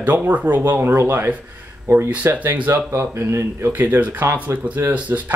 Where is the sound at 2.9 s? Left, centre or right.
Right.